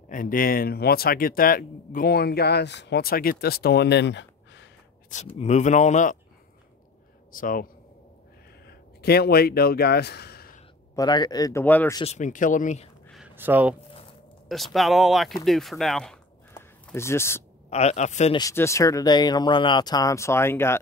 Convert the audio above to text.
And then once I get that going, guys, once I get this doing, then it's moving on up. So can't wait though, guys. But the weather's just been killing me. So that's about all I could do for now. It's just I finished this here today and I'm running out of time, so I ain't got